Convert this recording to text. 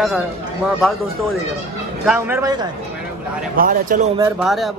मैं बाहर दोस्तों को देख रहा हूँ। कहाँ उमेर भाई, कहाँ है? बाहर है। चलो उमेर बाहर है। अब।